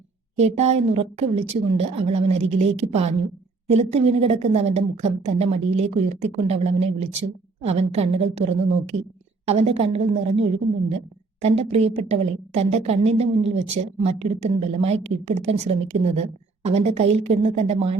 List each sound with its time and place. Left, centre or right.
0.3 s a woman's voice: centre
9.5 s a woman's voice: centre